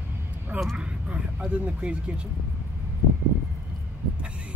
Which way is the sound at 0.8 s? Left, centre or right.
Centre.